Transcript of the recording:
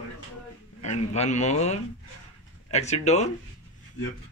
And one more exit door. Yep.